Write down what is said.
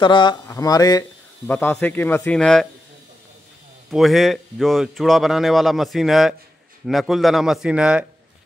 तरह हमारे बतासे की मशीन है, पोहे जो चूड़ा बनाने वाला मशीन है, नकुलदाना मशीन है।